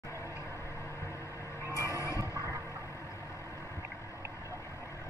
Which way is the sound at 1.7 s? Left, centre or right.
Left.